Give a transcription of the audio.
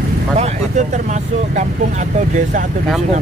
Pak, itu termasuk kampung atau desa atau dusun?